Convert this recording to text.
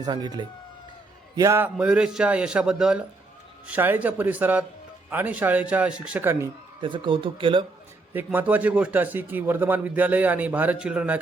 सांगितले. या मयुरेशच्या यशाबद्दल शाळेच्या परिसरात आणि शाळेच्या शिक्षकांनी त्याचं कौतुक केलं. एक महत्त्वाची गोष्ट अशी की वर्धमान विद्यालय आणि भारत चिल्ड्रन.